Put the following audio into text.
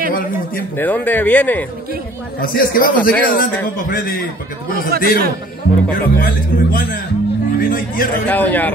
Al mismo tiempo. ¿De dónde viene? Así es que vamos a seguir adelante, compa Freddy, para que te pongas al tiro. Quiero que bailes como iguana. A mí no hay tierra. Ahí está doña.